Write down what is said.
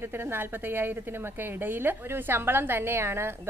45,000-നുമൊക്കെ ഇടയിൽ ഒരു ശമ്പളം തന്നെയാണ്.